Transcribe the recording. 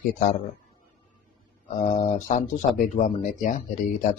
Sekitar 1 sampai 2 menit ya. Jadi kita